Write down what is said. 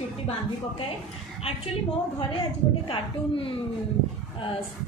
ଚୁଟି ବାନ୍ଧି ପକାଏ। ଆକ୍ଚୁଆଲି ମୋ ଘରେ ଆଜି ଗୋଟେ କାର୍ଟୁନ୍।